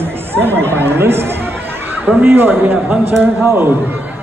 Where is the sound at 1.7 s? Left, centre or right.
Right.